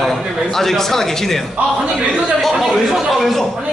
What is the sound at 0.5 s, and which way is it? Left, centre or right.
Speech, centre.